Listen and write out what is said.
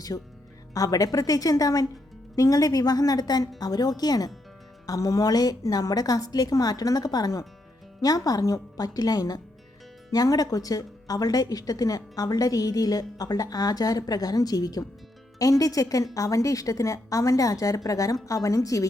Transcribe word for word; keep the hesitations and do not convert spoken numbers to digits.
അവിടെ പ്രത്യേകിച്ച് എന്താവൻ, നിങ്ങളുടെ വിവാഹം നടത്താൻ അവരൊക്കെയാണ്. അമ്മുമോളെ നമ്മുടെ കാസ്റ്റിലേക്ക് മാറ്റണമെന്നൊക്കെ പറഞ്ഞു. ഞാൻ പറഞ്ഞു പറ്റില്ല എന്ന്. ഞങ്ങളുടെ കൊച്ച് അവളുടെ ഇഷ്ടത്തിന് അവളുടെ രീതിയിൽ അവളുടെ ആചാരപ്രകാരം ജീവിക്കും. എന്റെ ചെക്കൻ അവന്റെ ഇഷ്ടത്തിന് അവന്റെ ആചാരപ്രകാരം അവനും ജീവിക്കും.